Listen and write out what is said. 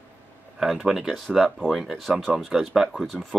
And when it gets to that point, it sometimes goes backwards and